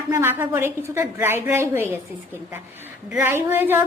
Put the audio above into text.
আপনার মাখার পরে কিছুটা ড্রাই ড্রাই হয়ে গেছে স্কিনটা। ড্রাই হয়ে যাওয়ার।